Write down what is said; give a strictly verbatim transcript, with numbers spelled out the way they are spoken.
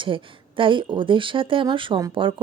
তাই ওদের সাথে আমার সম্পর্ক।